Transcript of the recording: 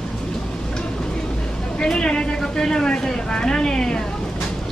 껍데기 하나 껍데기 하나 10,000원이에요.